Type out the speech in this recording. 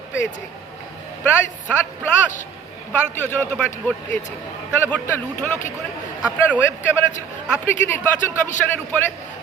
পেয়েছে, প্রায় 60+ ভারতীয় জনতা পার্টি ভোট পেয়েছে। তাহলে ভোটটা লুট হলো কি করে? আপনার ওয়েব ক্যামেরা ছিল, আপনি কি নির্বাচন কমিশনের উপরে?